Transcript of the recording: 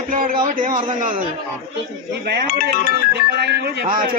పిల్లగాడు కాబట్టి ఏం అర్థం కాదు అది. ఈ భయాన్ని కూడా చెప్పాడు, దెబ్బ తాగినా కూడా చెప్తాడు.